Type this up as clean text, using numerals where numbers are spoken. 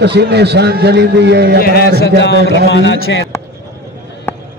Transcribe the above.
سینے سانگ جھلیندی ہے۔ یہ ہے صدام رمانہ 6۔